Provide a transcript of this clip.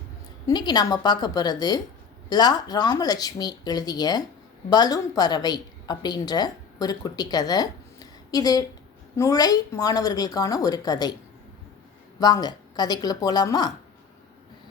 இன்றைக்கி நாம் பார்க்க போகிறது லா ராமலட்சுமி எழுதிய பலூன் பறவை அப்படின்ற ஒரு குட்டி கதை. இது நுழை மாணவர்களுக்கான ஒரு கதை. வாங்க கதைக்குள்ளே போகலாமா?